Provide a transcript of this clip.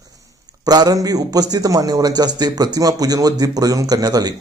प्रारंभी उपस्थित मान्यवरांच्या हस्ते प्रतिमा पूजन व दीप प्रज्वलन करण्यात आले.